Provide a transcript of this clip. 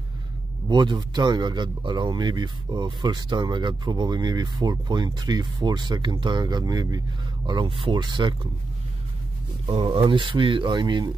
Both of time I got around maybe first time I got probably maybe 4.34, second time I got maybe around 4 seconds. Honestly, I mean,